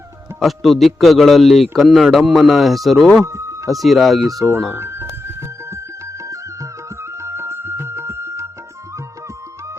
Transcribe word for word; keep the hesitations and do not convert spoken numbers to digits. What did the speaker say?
ಅಷ್ಟು ದಿಕ್ಕಗಳಲ್ಲಿ ಕನ್ನಡಮ್ಮನ ಹೆಸರು ಹಸಿರಾಗಿಸೋಣ.